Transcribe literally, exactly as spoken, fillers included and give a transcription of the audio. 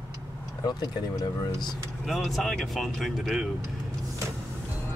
I don't think anyone ever is. No, it's not like a fun thing to do.